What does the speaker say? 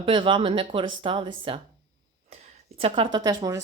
Аби вами не користалися. Ця карта теж може.